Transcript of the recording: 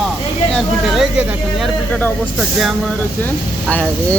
Air filter, এই যে দেখেন এয়ার ফিল্টারটা অবস্থা জ্যাম হয়ে রয়েছে। আরে।